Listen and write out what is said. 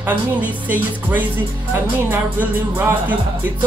I mean, they say it's crazy. I mean, I really rock it. It's